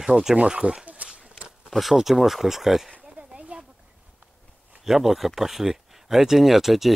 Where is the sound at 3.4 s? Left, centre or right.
Right.